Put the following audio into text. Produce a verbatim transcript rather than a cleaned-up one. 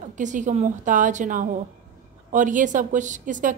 किसी को मोहताज ना हो। और ये सब कुछ किसका?